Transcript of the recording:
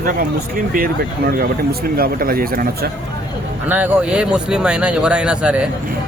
ఒక ముస్లిం పేరు పెట్టుకున్నాడు కాబట్టి, ముస్లిం కాబట్టి అలా చేశారు అనొచ్చా? అన్న, ఏ ముస్లిం అయినా ఎవరైనా సరే.